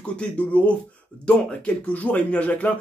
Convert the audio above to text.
Côté d'Oberhof dans quelques jours, Emilien Jacquelin.